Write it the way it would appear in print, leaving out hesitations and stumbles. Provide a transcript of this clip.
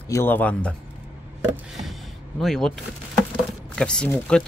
И лаванда. Ну и вот ко всему к этому.